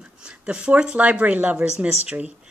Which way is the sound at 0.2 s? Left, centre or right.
Centre.